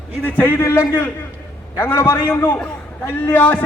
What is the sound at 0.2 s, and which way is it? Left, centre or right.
Speech, left.